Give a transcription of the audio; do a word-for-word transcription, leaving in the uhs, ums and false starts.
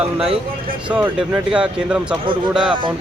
ఉన్నాయి. సో డెఫినెట్గా కేంద్రం సపోర్ట్ కూడా పవన్.